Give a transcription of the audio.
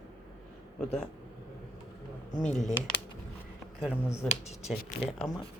Bu da milli kırmızı çiçekli ama.